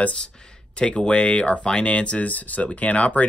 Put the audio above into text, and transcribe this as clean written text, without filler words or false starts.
Take away our finances so that we can't operate.